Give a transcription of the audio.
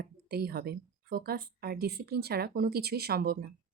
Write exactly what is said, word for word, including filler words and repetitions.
রাখতেই হবে। ফোকাস আর ডিসিপ্লিন ছাড়া কোনো কিছুই সম্ভব না।